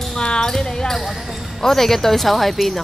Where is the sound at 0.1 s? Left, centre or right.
Left; by 2.8 s centre.